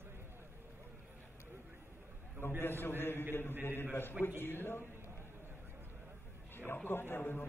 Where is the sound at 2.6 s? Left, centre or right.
Left.